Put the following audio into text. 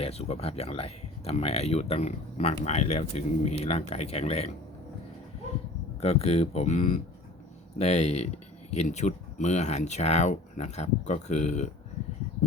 สุขภาพอย่างไรทำไมอายุตั้งมากมายแล้วถึงมีร่างกายแข็งแรง ก็คือผม ได้กินชุดมื้ออาหารเช้านะครับ ก็คือ